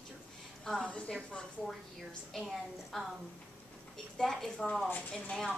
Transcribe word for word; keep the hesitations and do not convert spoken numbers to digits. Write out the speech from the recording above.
Uh, was there for four years, and um, it- that evolved, and now.